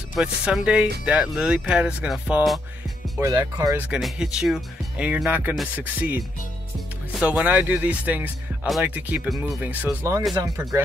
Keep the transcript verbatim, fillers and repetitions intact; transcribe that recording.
But someday that lily pad is gonna fall or that car is gonna hit you and you're not gonna succeed. So when I do these things, I like to keep it moving. So as long as I'm progressing,